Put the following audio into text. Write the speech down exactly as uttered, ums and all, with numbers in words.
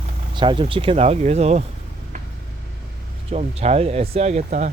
잘 좀 지켜나가기 위해서 좀 잘 애써야겠다.